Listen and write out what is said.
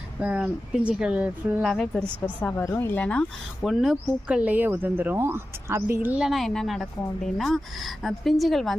பிஞ்சுகள் ஃபுல்லாகவே பெருசு பெருசாக வரும். இல்லைன்னா ஒன்று பூக்கள்லேயே உதிர்ந்துரும். அப்படி இல்லைன்னா என்ன நடக்கும் அப்படின்னா பிஞ்சுகள்.